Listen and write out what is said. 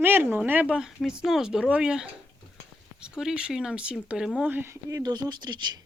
Мирного неба, міцного здоров'я, скорішої нам всім перемоги і до зустрічі.